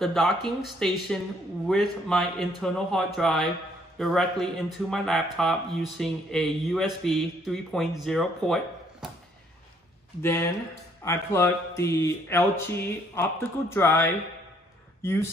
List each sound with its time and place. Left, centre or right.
0.0 s speech: centre
10.2 s speech: centre